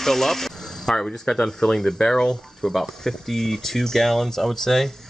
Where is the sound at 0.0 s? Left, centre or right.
Centre.